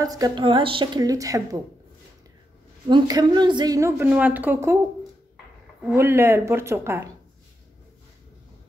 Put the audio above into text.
تقطعوها الشكل اللي تحبوا، ونكملوا نزينوا ب noix de coco والبرتقال.